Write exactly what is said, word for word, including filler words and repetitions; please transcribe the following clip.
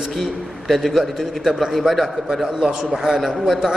Rezeki dan juga dituntut kita beribadah kepada Allah Subhanahu wa taala.